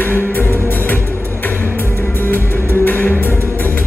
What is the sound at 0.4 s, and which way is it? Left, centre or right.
Music, left.